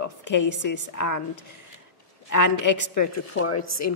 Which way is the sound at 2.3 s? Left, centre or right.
Left.